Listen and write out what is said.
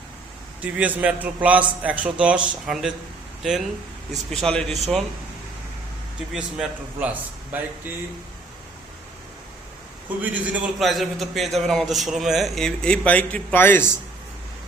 TVS metro plus 110, 110 special edition TVS metro plus বাইকটি খুবই reasonable প্রাইসের ভিতর পেয়ে যাবেন আমাদের শোরুমে। এই বাইকটির প্রাইস।